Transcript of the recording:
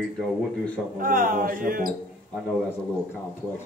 Though we'll do something a little more simple. I know that's a little complex.